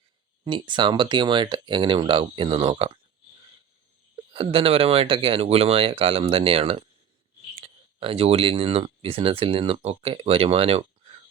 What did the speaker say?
ഇനി സാമ്പത്തികമായിട്ട് എങ്ങനെ ഉണ്ടാകും എന്ന് നോക്കാം. ധനപരമായിട്ടൊക്കെ അനുകൂലമായ കാലം തന്നെയാണ്. ജോലിയിൽ നിന്നും ബിസിനസ്സിൽ നിന്നും ഒക്കെ വരുമാനം.